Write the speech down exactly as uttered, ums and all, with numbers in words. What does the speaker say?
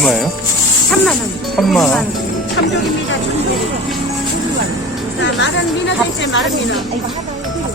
얼마예요? 삼만 원. 삼만 원. 참조기입니다. 참조기. 자, 마른 민어도 있어요. 마른 민어.